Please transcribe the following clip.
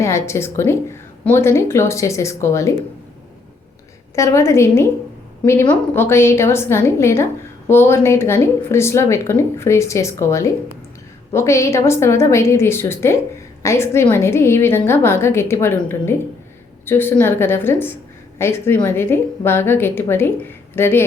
Add చేసుకొని మూతని close చేసేసుకోవాలి. తర్వాత దీన్ని మినిమం ఒక 8 అవర్స్ కానీ లేదా ఓవర్ నైట్ కానీ ఫ్రిడ్జ్లో పెట్టుకొని ఫ్రీజ్ చేసుకోవాలి. ఒక 8 అవర్స్ తర్వాత బయటికి తీసి చూస్తే ఐస్ క్రీమ్ అనేది ఈ విధంగా బాగా గట్టిపడి ఉంటుంది. చూస్తున్నారు కదా friends, ice cream అనేది బాగా గట్టిపడి రెడీ.